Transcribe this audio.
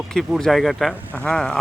লক্ষ্মীপুর জায়গাটা, হ্যাঁ।